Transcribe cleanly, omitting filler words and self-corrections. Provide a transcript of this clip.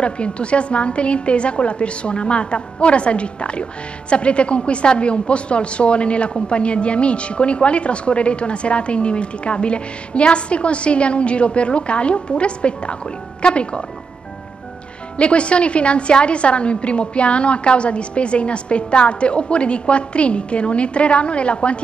Più entusiasmante l'intesa con la persona amata. Ora Sagittario, saprete conquistarvi un posto al sole nella compagnia di amici con i quali trascorrerete una serata indimenticabile. Gli astri consigliano un giro per locali oppure spettacoli. Capricorno. Le questioni finanziarie saranno in primo piano a causa di spese inaspettate oppure di quattrini che non entreranno nella quantità.